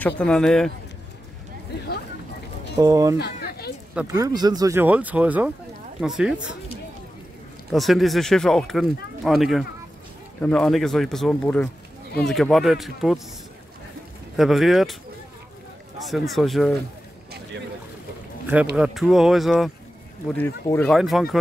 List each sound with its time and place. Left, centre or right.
0.2 s speech: centre
2.7 s speech: centre
3.2 s a sound: left
3.9 s speech: centre
7.7 s speech: centre
14.3 s speech: centre
16.0 s speech: centre
18.8 s speech: centre